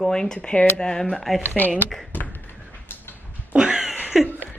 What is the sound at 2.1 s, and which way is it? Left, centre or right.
Tap, left.